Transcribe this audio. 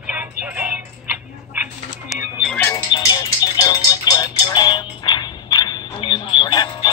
If you're happy and you know it, clap your hands. If you're happy.